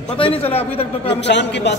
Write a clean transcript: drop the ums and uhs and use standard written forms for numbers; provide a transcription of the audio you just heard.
पता ही नहीं चला अभी तक तो। नुकसान की बात।